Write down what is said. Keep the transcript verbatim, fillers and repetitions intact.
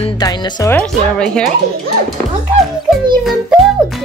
Dinosaurs, they're over here. Look how you can even build.